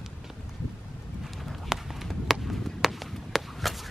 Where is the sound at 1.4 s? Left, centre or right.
Centre.